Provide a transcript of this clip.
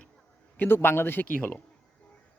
কিন্তু বাংলাদেশে কি হলো?